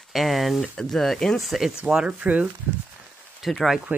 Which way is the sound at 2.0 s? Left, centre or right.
Right.